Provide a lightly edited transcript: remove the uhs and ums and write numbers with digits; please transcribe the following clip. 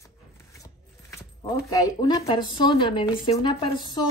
Ok, una persona me dice, una persona.